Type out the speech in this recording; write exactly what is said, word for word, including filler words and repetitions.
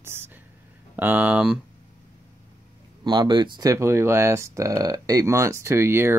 Um, my boots typically last uh, eight months to a year.